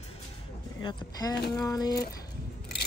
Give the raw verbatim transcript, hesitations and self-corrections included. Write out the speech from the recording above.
You got the padding on it.